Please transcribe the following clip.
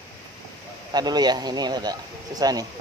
Ntar dulu ya, ini ada susah nih.